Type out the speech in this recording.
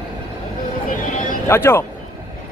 Chacho.